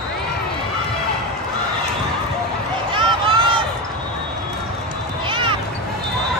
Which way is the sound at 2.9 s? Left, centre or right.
Centre.